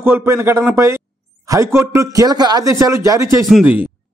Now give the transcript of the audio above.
కోల్పోయిన ఘటనపై హైకోర్టు కీలక ఆదేశాలు జారీ చేసింది.